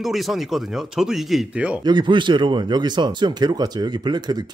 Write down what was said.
도리 선 있거든요. 저도 이게 있대요. 여기 보이시죠 여러분? 여기 선 수염 개록 같죠? 여기 블랙헤드.